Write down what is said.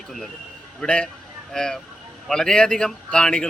ഇവിടെ വളരെയധികം കാണികൾ.